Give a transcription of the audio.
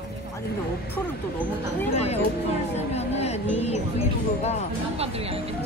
아니 근데 어플은 또 너무 그래, 어플 쓰면은 이 브이로그가 전문가들이 알겠지.